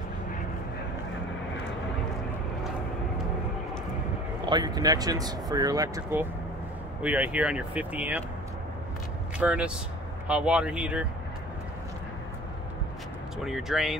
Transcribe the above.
All your connections for your electrical will be right here on your 50 amp furnace, hot water heater. It's one of your drains.